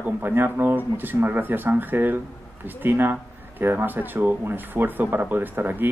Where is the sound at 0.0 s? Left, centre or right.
Right.